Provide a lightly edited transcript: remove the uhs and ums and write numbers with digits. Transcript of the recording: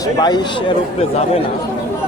22 এর উপরে যাবে না।